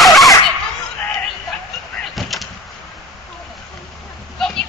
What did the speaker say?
Tunel, tak, tunel. Do mnie.